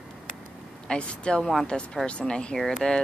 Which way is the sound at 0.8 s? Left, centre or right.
Centre.